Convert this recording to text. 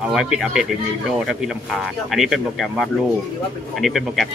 เอาไว้ปิดอัปเดตใน Windows ถ้าพี่รำคาญ อันนี้เป็นโปรแกรมวาดรูป อันนี้เป็นโปรแกรม